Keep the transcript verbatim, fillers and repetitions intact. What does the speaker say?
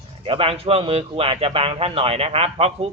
เดี๋ยวบางช่วงมือครูอาจจะบังท่านหน่อยนะครับ เพราะครู